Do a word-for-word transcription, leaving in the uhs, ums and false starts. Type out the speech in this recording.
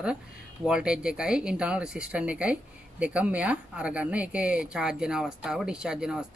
Voltage එකයි internal resistance එකයි දෙකම මෙයා අරගන්න. ඒකේ චාර්ජ් වෙන අවස්ථාව, ඩිස්චාර්ජ් වෙන අවස්ථාව.